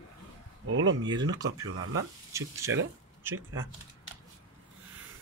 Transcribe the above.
Oğlum yerini kapıyorlar lan. Çık dışarı. Çık. Heh.